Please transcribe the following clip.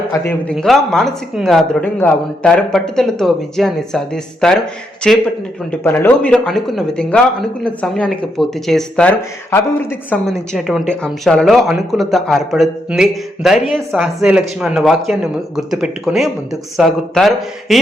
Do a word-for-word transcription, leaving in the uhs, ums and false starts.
అదేవిధంగా మానసికంగా దృఢంగా ఉంటారు. పట్టుదలతో విజయాన్ని సాధిస్తారు. చేపట్టినటువంటి పనులు మీరు అనుకున్న విధంగా అనుకున్న సమయానికి పూర్తి చేస్తారు. అభివృద్ధికి సంబంధించినటువంటి అంశాలలో అనుకూలత ఏర్పడుతుంది. ధైర్య సాహసే లక్ష్మి అన్న వాక్యాన్ని గుర్తుపెట్టుకుని ముందుకు సాగుతారు. ఈ.